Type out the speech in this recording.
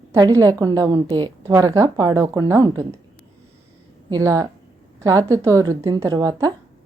తడి లేకుండా ఉంటే త్వరగా పాడవకుండా ఉంటుంది. ఇలా క్లాత్తో రుద్దిన తర్వాత.